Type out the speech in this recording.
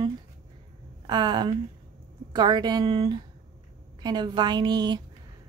Garden kind of viney.